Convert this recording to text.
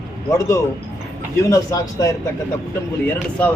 ಹೊಡೆದು ಜೀವನ ಸಾಗಿಸ್ತಾ ಇರ್ತಕ್ಕಂಥ ಕುಟುಂಬಗಳು 2000.